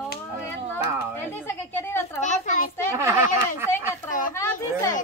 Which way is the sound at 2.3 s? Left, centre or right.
Left.